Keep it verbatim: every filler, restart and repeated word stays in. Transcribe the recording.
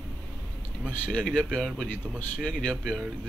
Y Masio ya quería pegar el pollito, Masio ya quería pegar.